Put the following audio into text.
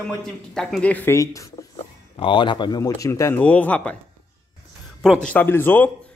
Meu multímetro tá com defeito. Olha, rapaz, meu multímetro é novo, rapaz. Pronto, estabilizou.